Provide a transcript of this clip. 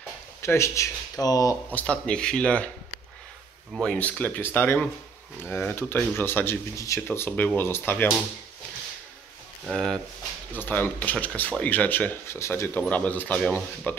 Cześć, to ostatnie chwile w moim sklepie starym. Tutaj już w zasadzie widzicie to, co było, zostawiam. Zostawiam troszeczkę swoich rzeczy. W zasadzie tą ramę zostawiam, chyba.